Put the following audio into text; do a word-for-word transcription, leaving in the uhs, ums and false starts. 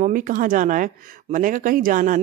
Mummy कहाँ जाना है? मैंने कहा कहीं जाना नहीं।